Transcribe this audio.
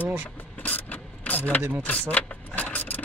On vient démonter ça.